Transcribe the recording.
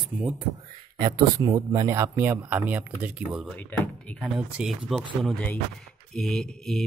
Smooth, এত smooth, মানে আমি আপনাদের কি বলবো। এটা এখানে হচ্ছে এক্সবক্স অনুযায়ী এ।